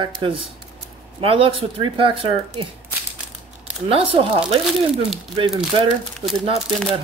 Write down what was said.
Because my lucks with 3-packs are not so hot. Lately they've been better, but they've not been that